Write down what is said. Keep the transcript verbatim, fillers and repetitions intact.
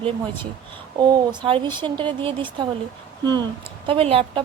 হয়েছে। ও, সার্ভিস সেন্টারে দিয়ে দিস তাহলে। হুম, তবে ল্যাপটপ।